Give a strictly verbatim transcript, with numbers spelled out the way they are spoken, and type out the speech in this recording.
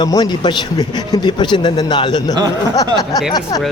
Mo, hindi pa siya hindi pa siya nananalo no. Hindi, Miss World.